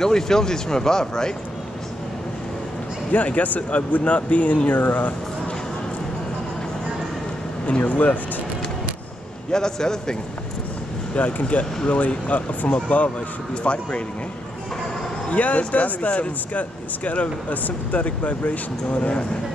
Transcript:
Nobody films these from above, right? Yeah, I guess I would not be in your lift. Yeah, that's the other thing. Yeah, I can get really from above. I should be. It's vibrating, eh? Yeah, it does that. It's got a sympathetic vibration going on.